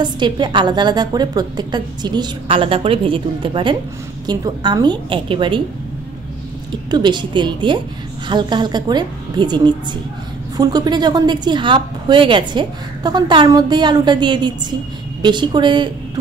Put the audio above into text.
স্টেপে আলাদা আলাদা করে প্রত্যেকটা জিনিস আলাদা করে ভেজে তুলতে পারেন, কিন্তু আমি একেবারেই একটু বেশি তেল দিয়ে হালকা হালকা করে ভেজে নিচ্ছি। ফুলকপিটা যখন দেখছি হাফ হয়ে গেছে তখন তার মধ্যেই আলুটা দিয়ে দিচ্ছি। বেশি করে।